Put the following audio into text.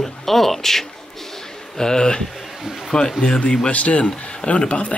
Arch, quite near the West End. Oh, and above that.